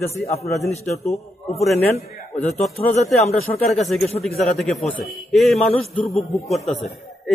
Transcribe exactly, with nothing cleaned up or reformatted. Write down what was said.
আপনারা জিনিসটা একটু উপরে নেন, তথ্যটা যাতে আমরা সরকারের কাছে গিয়ে সঠিক জায়গা থেকে পৌঁছে। এই মানুষ দুর্ভোগ ভোগ করতেছে।